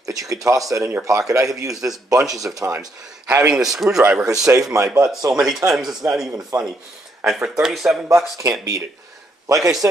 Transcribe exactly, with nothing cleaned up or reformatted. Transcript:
that you could toss that in your pocket. I have used this bunches of times. Having the screwdriver has saved my butt so many times it's not even funny. And for thirty-seven bucks, can't beat it. Like I said,